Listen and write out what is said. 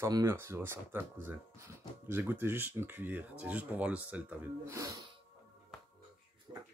Ta mère, sûr et certain, cousin. J'ai goûté juste une cuillère. C'est juste pour voir le sel, t'as vu.